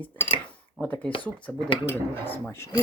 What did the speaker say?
Отакий суп, це буде дуже-дуже смачно.